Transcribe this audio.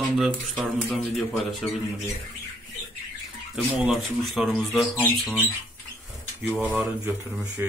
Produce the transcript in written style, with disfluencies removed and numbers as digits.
Da quşlarımızdan video paylaşa bilmirik. Demək olar ki, quşlarımızda hamısının yuvalarını götürmüşük.